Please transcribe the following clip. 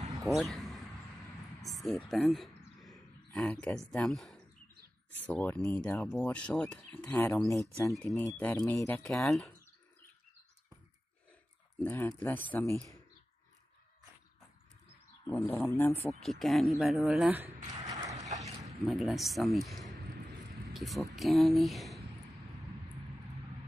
Akkor szépen elkezdem szórni ide a borsot. Hát 3-4 cm mélyre kell. De hát lesz, ami gondolom nem fog kikelni belőle. Meg lesz, ami ki fog kelni.